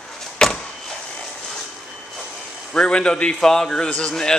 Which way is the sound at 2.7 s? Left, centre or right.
Centre.